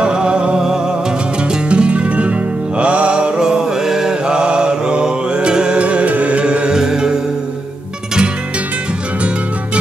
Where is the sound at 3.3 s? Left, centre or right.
Centre.